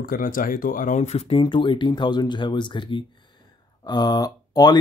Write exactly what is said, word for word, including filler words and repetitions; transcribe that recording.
करना चाहे तो around fifteen to eighteen thousand जो है वो इस घर की ऑल।